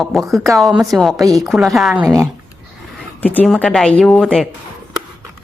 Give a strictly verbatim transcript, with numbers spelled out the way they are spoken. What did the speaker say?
อกบ่คือเก่ามันสิออกไปอีกคนละทางเลยแหม ที่จริงมันก็ได้อยู่แต่